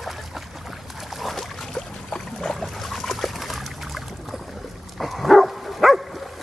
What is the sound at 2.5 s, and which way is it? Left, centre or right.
Trickle, centre.